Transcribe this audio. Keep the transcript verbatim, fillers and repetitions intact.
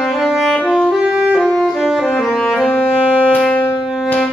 (no speech)